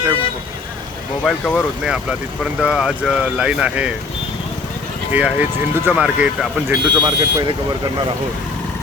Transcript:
ते mobile cover होत नाही आपला तिथपर्यंत आज लाईन आहे. हे आहे झेंडूचं मार्केट. आपण झेंडूचं मार्केट पहिले कवर करणार आहोत.